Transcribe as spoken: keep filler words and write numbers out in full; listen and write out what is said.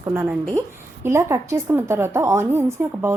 చేసుకున్నానండి. ఇలా కట్ చేసుకున్న తర్వాత ఆనియన్స్ని ఒక బౌల్.